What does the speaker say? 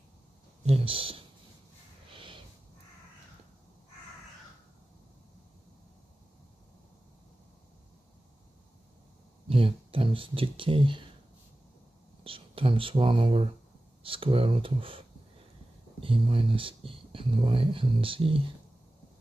Yes. Yeah, times dk, so times 1 over square root of E minus E and Y and Z.